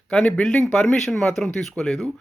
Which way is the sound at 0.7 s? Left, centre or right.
Centre.